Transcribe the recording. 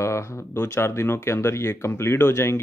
2-4 दिनों के अंदर ये कंप्लीट हो जाएंगी।